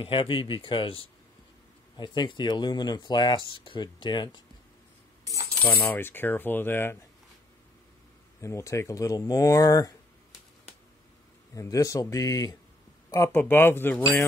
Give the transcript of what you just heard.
Heavy because I think the aluminum flasks could dent, so I'm always careful of that. And we'll take a little more, and this will be up above the rim.